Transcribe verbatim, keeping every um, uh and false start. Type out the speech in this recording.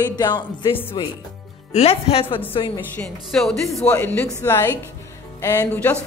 Down this way. Let's head for the sewing machine. So this is what it looks like, and we just